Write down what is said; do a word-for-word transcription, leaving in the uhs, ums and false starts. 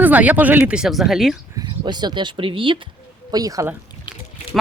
Не знаю, я пожалітися взагалі. Ось це теж привіт. Поїхала.